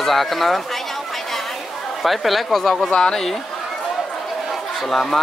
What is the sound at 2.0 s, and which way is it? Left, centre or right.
Speech, centre.